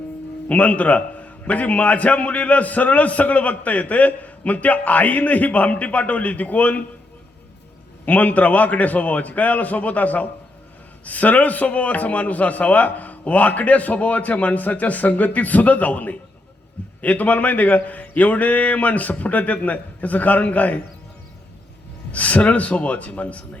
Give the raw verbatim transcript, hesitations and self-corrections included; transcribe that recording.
मंत्रा. म्हणजे माझ्या मुलीला सरळच सगळं बघता येते. मग त्या आईनं ही भामटी पाठवली ती कोण? मंत्रा. वाकड्या स्वभावाची. काय आला सोबत असावा? सरळ स्वभावाचा माणूस असावा. वाकड्या स्वभावाच्या माणसाच्या संगतीत सुद्धा जाऊ नये. हे तुम्हाला माहिती आहे का? एवढे माणसं फुटत येत नाही, त्याचं कारण काय आहे? सरळ स्वभावाची माणसं नाही.